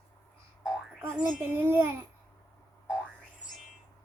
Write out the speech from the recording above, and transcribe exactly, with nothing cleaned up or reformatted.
แล้วก็เล่นไปเรื่อยๆเนี่ย